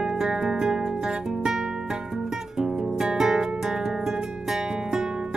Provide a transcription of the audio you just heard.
(no speech)